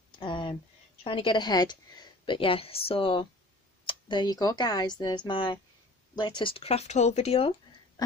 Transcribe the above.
Trying to get ahead. But yeah, so there you go, guys. There's my latest craft haul video.